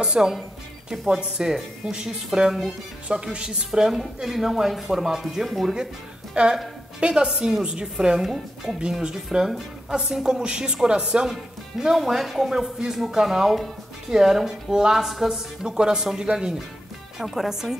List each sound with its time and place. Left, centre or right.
0.0 s a woman's voice: centre
6.4 s a woman's voice: right
11.8 s speech: centre
17.2 s speech: centre